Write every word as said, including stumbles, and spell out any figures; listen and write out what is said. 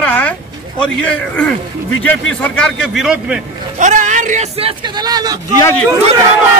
रहा है और ये बीजेपी सरकार के विरोध में। अरे R S S के दलालों जी हाँ जी।